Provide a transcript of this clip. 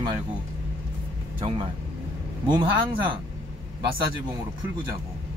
말고 정말 몸 항상 마사지봉으로 풀고 자고.